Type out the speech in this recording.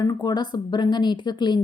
కూడా శుభ్రంగా నీట్గా క్లీన్.